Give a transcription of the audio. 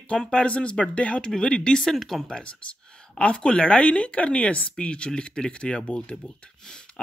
Comparisons, but they have to be very decent comparisons. आपको लड़ाई नहीं करनी है स्पीच लिखते लिखते या बोलते बोलते।